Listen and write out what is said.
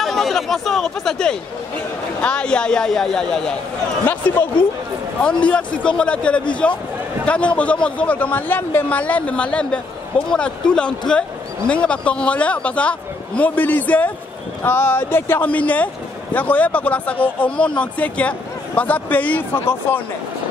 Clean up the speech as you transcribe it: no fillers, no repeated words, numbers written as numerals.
Moto na français okopesa te. Aïe aïe aïe aïe aïe aïe. Merci beaucoup. En direct sur Congo la télévision. Quand ndenge bozomona, tozobaloka malembe malembe malembe, bomona tout l'entrée ndenge bacongolais baza mobilisé, déterminé ya koyeba kolakisaka au monde entier ke baza pays francophone.